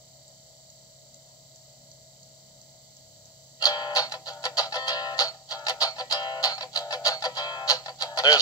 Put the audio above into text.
There's